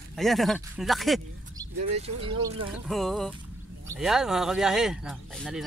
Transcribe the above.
Ayan, ang laki. Diretsong ihaw na. Oo. Ayan mga kabiyahe. Finally.